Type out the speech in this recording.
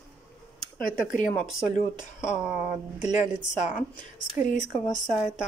Это крем Абсолют для лица с корейского сайта.